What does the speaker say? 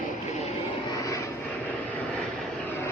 मोठी मोठी.